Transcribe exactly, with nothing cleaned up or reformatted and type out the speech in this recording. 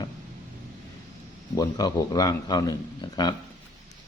บนเข้าหกล่างเข้าหนึ่งนะครับ